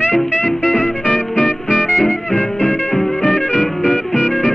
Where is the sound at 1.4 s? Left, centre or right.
Centre.